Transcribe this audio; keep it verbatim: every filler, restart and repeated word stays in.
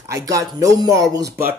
I got no morals, but